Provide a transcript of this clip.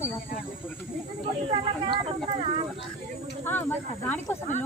మరి దానికోసమే.